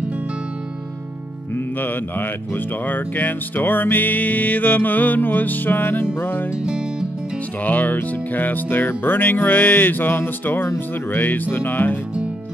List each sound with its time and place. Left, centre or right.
1.8 s speech: left
6.6 s music: centre
7.6 s speech: left